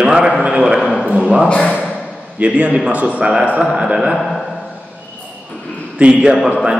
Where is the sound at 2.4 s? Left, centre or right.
Right.